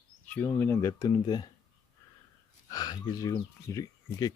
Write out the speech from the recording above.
지금은 그냥 냅두는데, 이게 지금 이게.